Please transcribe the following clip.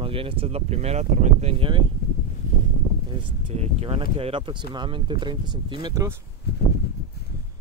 Más bien esta es la primera tormenta de nieve, que van a caer aproximadamente 30 centímetros.